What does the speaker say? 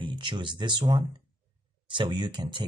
Choose this one so you can take.